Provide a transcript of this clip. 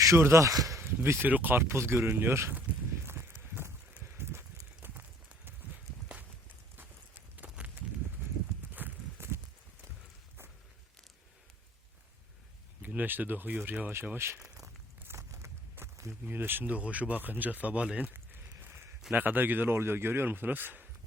Şurada bir sürü karpuz görünüyor. Güneş de doğuyor yavaş yavaş. Güneşin doğuşu bakınca sabahleyin ne kadar güzel oluyor, görüyor musunuz?